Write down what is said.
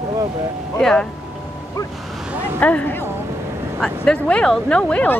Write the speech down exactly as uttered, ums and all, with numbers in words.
A little bit. Yeah. Uh, uh, there's whales. No whales.